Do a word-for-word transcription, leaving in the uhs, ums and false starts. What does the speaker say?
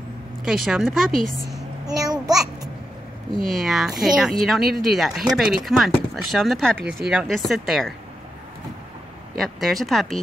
Okay, show them the puppies. No, but. Yeah, okay, don't you don't need to do that. Here, baby, come on. Let's show them the puppies. You don't just sit there. Yep, there's a puppy.